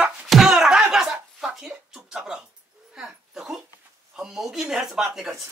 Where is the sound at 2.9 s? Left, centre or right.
Centre.